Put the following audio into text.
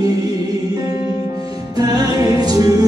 나의 주.